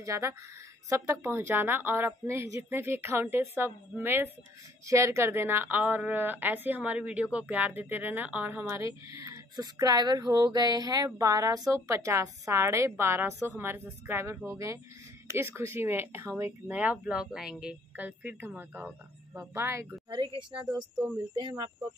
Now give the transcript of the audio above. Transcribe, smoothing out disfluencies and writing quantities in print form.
ज़्यादा सब तक पहुंचाना और अपने जितने भी अकाउंट है सब में शेयर कर देना और ऐसे हमारे वीडियो को प्यार देते रहना। और हमारे सब्सक्राइबर हो गए हैं 1250, 1250 हमारे सब्सक्राइबर हो गए। इस खुशी में हम एक नया ब्लॉग लाएंगे, कल फिर धमाका होगा। Bye bye, good हरे कृष्णा दोस्तों, मिलते हैं हम आपको।